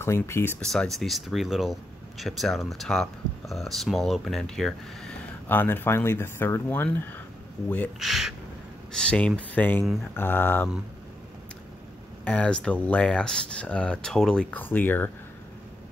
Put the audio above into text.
Clean piece besides these three little chips out on the top, small open end here. And then finally the third one, which same thing as the last, totally clear.